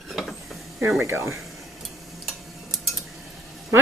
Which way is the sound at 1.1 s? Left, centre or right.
Right.